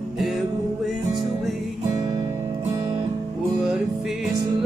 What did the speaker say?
Never went away. What if it's